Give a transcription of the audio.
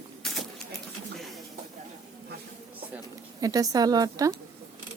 এটা সালোয়ারটা।